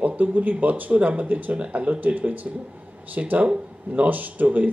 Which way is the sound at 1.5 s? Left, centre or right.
Right.